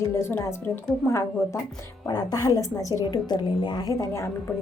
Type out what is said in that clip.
लसूण आजपर्यंत खूप महाग होता, पण आता हा लसणाचे रेट उतरलेले आहेत आणि आम्ही पण.